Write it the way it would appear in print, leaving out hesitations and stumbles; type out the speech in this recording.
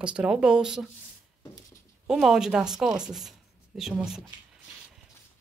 Costurar o bolso. O molde das costas, deixa eu mostrar.